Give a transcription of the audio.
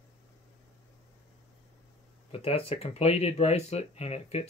But that's a completed bracelet, and it fits